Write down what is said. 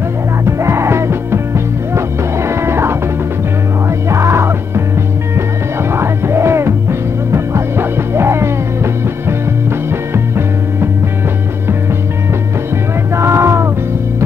Levez la tête. Et au père, je me regarde. Admire-moi. Je ne pas réalité. Où est donc?